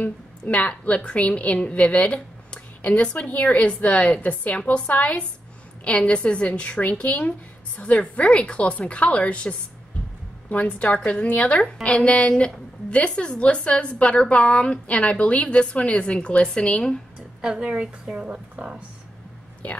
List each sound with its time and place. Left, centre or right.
0.0 s a woman's voice: left
17.4 s a woman's voice: centre
19.6 s a woman's voice: left